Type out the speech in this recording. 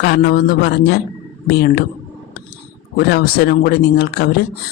കാരണമെന്ന് പറഞ്ഞാൽ വീണ്ടും ഒരവസരം കൂടി നിങ്ങൾക്കവർ.